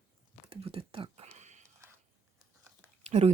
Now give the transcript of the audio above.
Це буде так.